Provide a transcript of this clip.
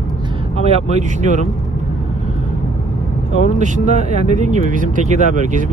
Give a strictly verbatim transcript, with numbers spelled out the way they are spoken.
Ama yapmayı düşünüyorum. Onun dışında yani dediğim gibi bizim Tekirdağ bölgesi.